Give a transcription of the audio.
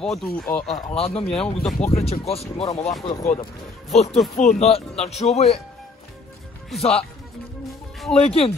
Vodu, ladno mi je, ne mogu da pokrećem koske, moram ovako da hodam. What the fuck, znači ovo je za legendu.